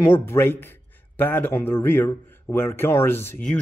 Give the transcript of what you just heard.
More brake pad on the rear where cars